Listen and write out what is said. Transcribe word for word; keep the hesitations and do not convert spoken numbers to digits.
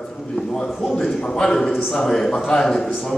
Рублей. Ну а фонды эти попали в эти самые эпохальные пресловутые.